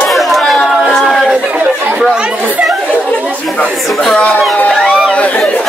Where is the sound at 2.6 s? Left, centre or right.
Right.